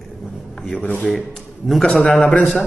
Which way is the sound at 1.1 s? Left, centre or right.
Centre.